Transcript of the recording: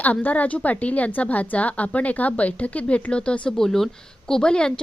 आमदार राजू पाटील यांचा भाचा, आपण एका बैठकीत भेटलो होतो असं बोलून कुबल यांच्या.